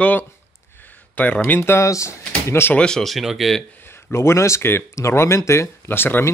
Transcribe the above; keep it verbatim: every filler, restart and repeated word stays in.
Trae herramientas y no solo eso, sino que lo bueno es que normalmente las herramientas